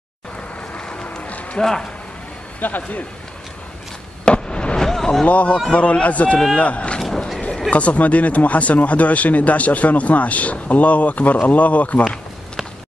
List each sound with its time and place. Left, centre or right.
0.7 s a sound: left
1.6 s speech: centre
2.6 s speech: left
4.2 s fireworks: left
4.8 s a sound: centre
5.2 s speech: left